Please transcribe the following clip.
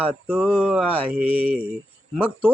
तो आहे. मग तो.